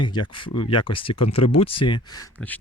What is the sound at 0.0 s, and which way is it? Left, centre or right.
Speech, centre.